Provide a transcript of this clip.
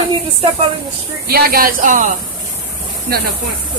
We need to step out in the street. Yeah, guys, no, point.